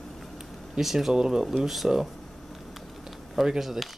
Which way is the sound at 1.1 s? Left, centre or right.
Right.